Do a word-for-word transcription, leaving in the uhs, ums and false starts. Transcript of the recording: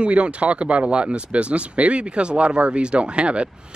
We don't talk about a lot in this business, maybe because a lot of R Vs don't have it,